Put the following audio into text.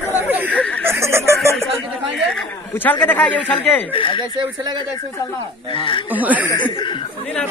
उछल के दिखाएंगे, उछल के जैसे उछलेगा जैसे उछलना है।